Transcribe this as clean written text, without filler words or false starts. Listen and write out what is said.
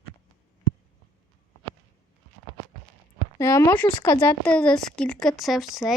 Ну, я можу сказати, за скільки це все.